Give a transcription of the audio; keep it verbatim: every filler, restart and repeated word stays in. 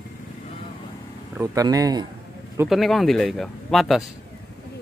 Rutene rutene kok ndi lha iki? Wates.